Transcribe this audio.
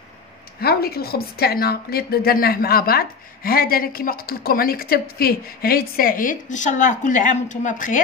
هاوليك الخبز تاعنا اللي درناه مع بعض. هذا كما قلت لكم راني كتبت فيه عيد سعيد، ان شاء الله كل عام وأنتم بخير.